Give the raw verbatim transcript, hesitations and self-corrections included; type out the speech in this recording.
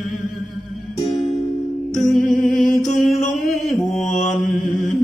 Từng thung lũng buồn.